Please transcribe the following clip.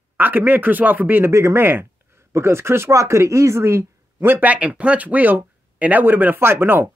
I commend Chris Rock for being the bigger man, because Chris Rock could have easily went back and punched Will, and that would have been a fight. But no,